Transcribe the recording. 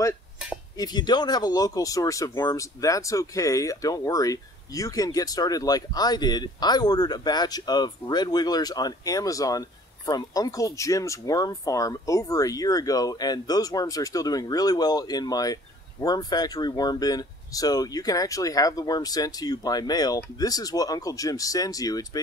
But if you don't have a local source of worms, that's okay. Don't worry. You can get started like I did. I ordered a batch of red wigglers on Amazon from Uncle Jim's Worm Farm over a year ago, and those worms are still doing really well in my Worm Factory worm bin. So you can actually have the worm sent to you by mail. This is what Uncle Jim sends you. It's